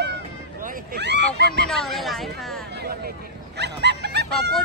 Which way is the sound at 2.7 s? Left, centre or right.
Right.